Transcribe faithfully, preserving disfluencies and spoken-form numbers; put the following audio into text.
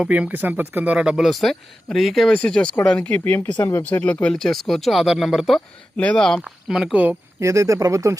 PM Kisan పథకం ద్వారా డబ్బులు వస్తాయి. మరి ఈకేవైసీ చేసుకోవడానికి పిఎం కిసాన్ వెబ్సైట్లోకి వెళ్ళి చేసుకోవచ్చు ఆధార్ నెంబర్తో, లేదా మనకు ఏదైతే ప్రభుత్వం.